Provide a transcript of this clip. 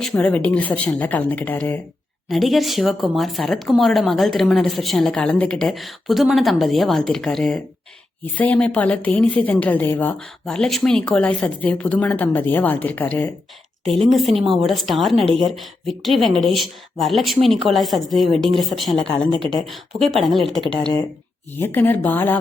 லட்சுமியோட wedding ரிசப்ஷன்ல கலந்துக்கிட்டாரு. நடிகர் சிவகுமார் சரத்குமாரோட மகள் திருமண ரிசப்ஷன்ல கலந்துக்கிட்டு புதுமண தம்பதியை வாழ்த்திருக்காரு. இசையமைப்பாளர் தேனிசை தென்றல் தேவா வரலட்சுமி நிக்கோலாய் சச்தேவ் புதுமண தம்பதியை வாழ்த்திருக்காரு. தெலுங்கு சினிமாவோட ஸ்டார் நடிகர் விக்டரி வெங்கடேஷ் வரலட்சுமி நிக்கோலாய் சச்தேவ் வெட்டிங் ரிசப்ஷன்ல கலந்துக்கிட்டு புகைப்படங்கள் எடுத்துக்கிட்டாரு. இயக்குனர் பாலா.